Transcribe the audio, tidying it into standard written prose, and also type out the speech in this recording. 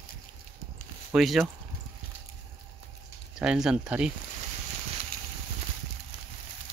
보이시죠? 자연산 느타리.